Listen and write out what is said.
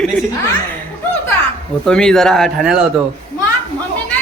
होतो मी जरा ठाण्याला होतो. मग मम्मी.